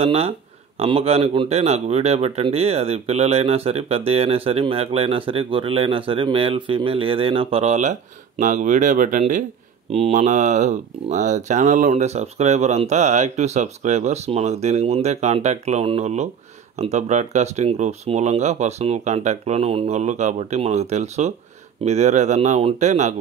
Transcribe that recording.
ఏదన్నా అమ్మకానికి ఉంటే నాకు వీడియో పెట్టండి. అది పిల్లలైనా సరే, పెద్ద అయినా సరే, మేకలైనా సరే, గొర్రెలైనా సరే, మేల్ ఫీమేల్ ఏదైనా పర్వాలే, నాకు వీడియో పెట్టండి. మన ఛానల్లో ఉండే సబ్స్క్రైబర్ అంతా యాక్టివ్ సబ్స్క్రైబర్స్, మనకు దీనికి ముందే కాంటాక్ట్లో ఉన్నోళ్ళు, అంతా బ్రాడ్కాస్టింగ్ గ్రూప్స్ మూలంగా పర్సనల్ కాంటాక్ట్లోనే ఉన్నోళ్ళు కాబట్టి మనకు తెలుసు. మీ దగ్గర ఏదన్నా ఉంటే నాకు.